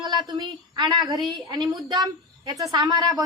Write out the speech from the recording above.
तुम्ही आणा घरी आणि मुद्दाम याचा सामारा.